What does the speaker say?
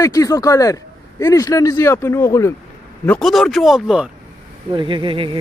Kisokalar. İnişlerinizi yapın oğlum. Ne kadar çoğaldılar. Gel gel gel gel.